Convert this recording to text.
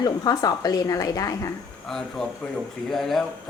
หลวงพ่อสอบประเรียนอะไรได้คะ สอบประโยคสีได้แล้ว